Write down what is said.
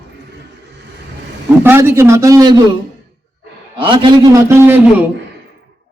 ఉపాధికి మతం లేదు, ఆకలికి మతం లేదు.